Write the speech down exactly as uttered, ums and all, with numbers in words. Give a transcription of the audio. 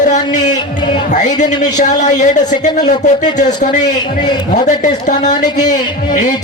దూరాన్ని ఐదు నిమిషాల ఏడు సెకండ్లు పూర్తి చేసుకుని మొదటి స్థానానికి ఈ.